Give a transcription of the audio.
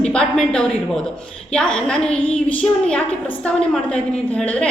Department ಅವರು ಇರ್ಬೋದು. ನಾನು ಈ ವಿಷಯವನ್ನು ಯಾಕೆ ಪ್ರಸ್ತಾವನೆ ಮಾಡ್ತಾ ಇದ್ದೀನಿ ಅಂತ ಹೇಳಿದ್ರೆ.